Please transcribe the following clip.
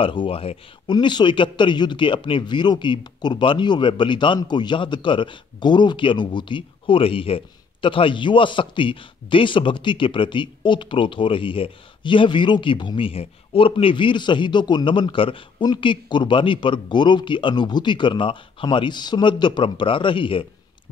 हुआ है। 1971 युद्ध के अपने वीरों की कुर्बानियों व बलिदान को याद कर गौरव की अनुभूति हो रही है तथा युवा शक्ति देशभक्ति के प्रति ओतप्रोत हो रही है। यह वीरों की भूमि है और अपने वीर शहीदों को नमन कर उनकी कुर्बानी पर गौरव की अनुभूति करना हमारी समृद्ध परंपरा रही है।